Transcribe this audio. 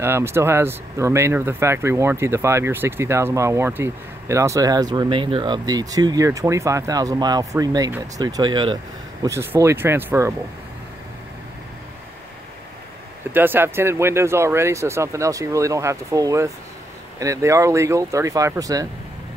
It still has the remainder of the factory warranty, the 5-year, 60,000 mile warranty. It also has the remainder of the 2-year, 25,000 mile free maintenance through Toyota, which is fully transferable. It does have tinted windows already, so something else you really don't have to fool with. And they are legal, 35%.